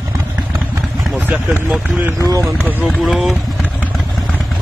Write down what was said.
Je m'en sers quasiment tous les jours, même quand je vais au boulot.